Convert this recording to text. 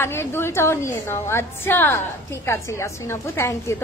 কানের দুলটাও নিয়ে নাও। আচ্ছা, ঠিক আছে ইয়াসমিন আপু, thank you.